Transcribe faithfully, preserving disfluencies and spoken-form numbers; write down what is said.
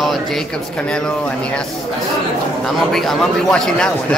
Jacobs, Canelo. I mean, that's, that's I'm gonna be I'm gonna be watching that one.